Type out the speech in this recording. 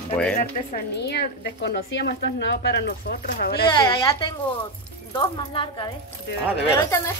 Bueno. La artesanía, desconocíamos, esto es nuevo para nosotros. Ahora sí, allá tengo dos más largas, ¿ves? Ah, de veras. Pero ahorita no.